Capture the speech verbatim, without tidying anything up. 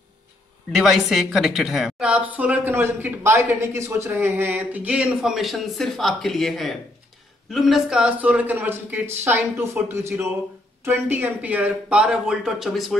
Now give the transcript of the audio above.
Device से connected है। अगर आप solar conversion kit bye करने की सोच रहे हैं तो ये इंफॉर्मेशन सिर्फ आपके लिए है। लुमिनस का solar conversion kit Shine two four two zero twenty ampere बारह वोल्ट और चौबीस वोल्ट।